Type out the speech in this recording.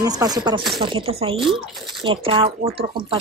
Un espacio para sus tarjetas ahí. Y acá otro compartimento.